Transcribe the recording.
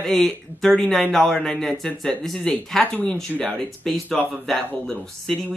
A $39.99 set. This is a Tatooine Shootout. It's based off of that whole little city we